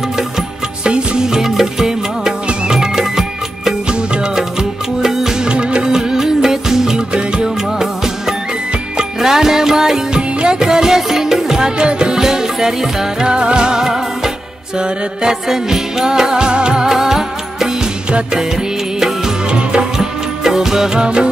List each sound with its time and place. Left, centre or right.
0.8 s music: right
3.9 s music: right
5.5 s music: right